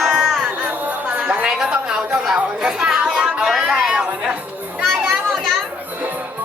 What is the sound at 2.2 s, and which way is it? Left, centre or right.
Chatter, centre.